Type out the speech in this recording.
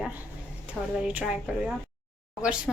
थर्डवाली try करूया. August.